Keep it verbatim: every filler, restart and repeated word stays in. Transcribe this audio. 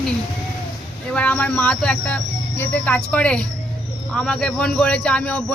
এবার আমার মা তো একটা ইয়েতে কাজ করে, আমাকে ফোন করেছে, আমি।